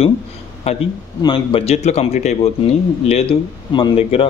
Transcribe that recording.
అది మనకి బడ్జెట్లో కంప్లీట్ అయిపోతుంది. లేదు మన దగ్గర.